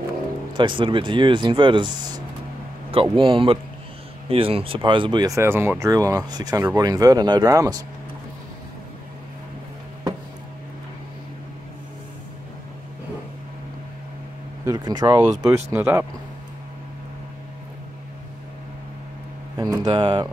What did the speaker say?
Takes a little bit to use. The inverter's got warm, but I'm using supposedly a 1,000 watt drill on a 600 watt inverter, no dramas. Little controller's boosting it up. And